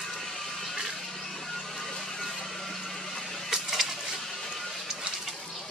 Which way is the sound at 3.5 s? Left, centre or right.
Centre.